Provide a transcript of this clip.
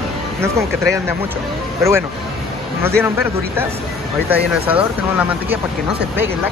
No es como que traigan de a mucho. Pero bueno, nos dieron verduritas. Ahorita viene el asador, tenemos la mantequilla para que no se pegue la